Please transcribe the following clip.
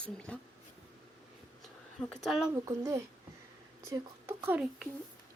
이렇게 잘라볼 건데 제 커터칼이 있긴.